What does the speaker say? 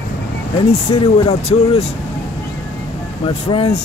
Any city without tourists, my friends,